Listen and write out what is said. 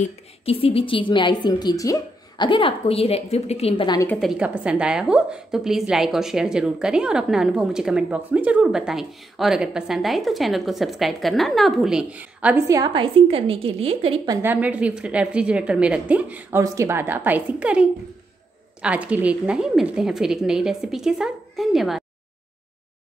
किसी भी चीज़ में आइसिंग कीजिए। अगर आपको ये व्हिप्ड क्रीम बनाने का तरीका पसंद आया हो तो प्लीज़ लाइक और शेयर ज़रूर करें और अपना अनुभव मुझे कमेंट बॉक्स में ज़रूर बताएं। और अगर पसंद आए तो चैनल को सब्सक्राइब करना ना भूलें। अब इसे आप आइसिंग करने के लिए करीब 15 मिनट रेफ्रिजरेटर में रख दें और उसके बाद आप आइसिंग करें। आज के लिए इतना ही, मिलते हैं फिर एक नई रेसिपी के साथ। धन्यवाद।